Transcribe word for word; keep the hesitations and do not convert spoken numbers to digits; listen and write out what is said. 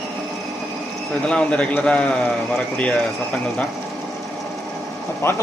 So இதெல்லாம் வந்து ரெகுலராக வரக்கூடிய சத்தங்கள் தான். பார்க்கலாம்.